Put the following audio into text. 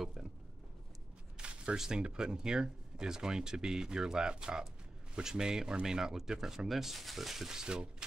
Open. First thing to put in here is going to be your laptop, which may or may not look different from this, but should still